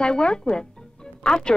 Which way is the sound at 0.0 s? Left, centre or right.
Left.